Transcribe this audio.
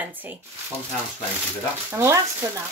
£1.20 for that. And last but not